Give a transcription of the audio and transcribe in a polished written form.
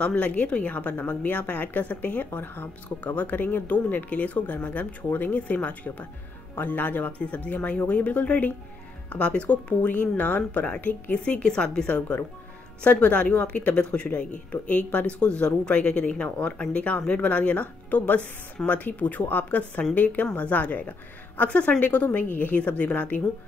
कम लगे तो यहाँ पर नमक भी आप ऐड कर सकते हैं। और हाँ, इसको कवर करेंगे 2 मिनट के लिए, इसको गर्मा गर्म छोड़ देंगे सेम आंच के ऊपर। और लाजवाब सी सब्ज़ी हमारी हो गई है बिल्कुल रेडी। अब आप इसको पूरी, नान, पराठे किसी के साथ भी सर्व करो, सच बता रही हूँ आपकी तबीयत खुश हो जाएगी। तो एक बार इसको ज़रूर ट्राई करके देखना। और अंडे का आमलेट बना दिया ना तो बस मत ही पूछो, आपका संडे का मज़ा आ जाएगा। अक्सर संडे को तो मैं यही सब्ज़ी बनाती हूँ।